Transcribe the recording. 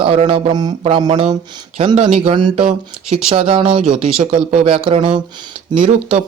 अरण ब्राह्मण छंद निघंट शिक्षा जाण ज्योतिषकल्प व्याकरण निरुक्त.